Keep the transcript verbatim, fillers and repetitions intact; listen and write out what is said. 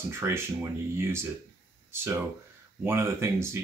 Concentration when you use it. So one of the things